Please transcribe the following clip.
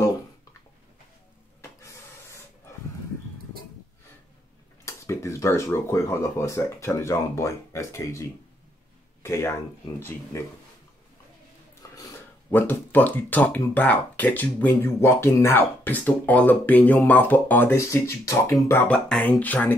Spit this verse real quick. Hold up for a second. Charlie Jones, boy. SKG. KING, nigga. What the fuck you talking about? Catch you when you walking out. Pistol all up in your mouth for all that shit you talking about. But I ain't trying to